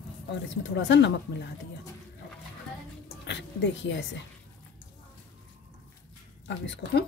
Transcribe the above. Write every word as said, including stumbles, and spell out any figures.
और इसमें थोड़ा सा नमक मिला दिया। देखिए ऐसे। अब इसको हम।